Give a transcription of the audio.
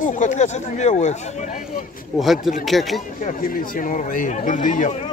بوكا 3 المياوات. وهاد الكاكي؟ كاكي 240 بلديه.